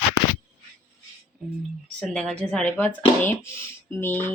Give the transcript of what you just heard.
संध्याकाळचे 5:30 आणि मी.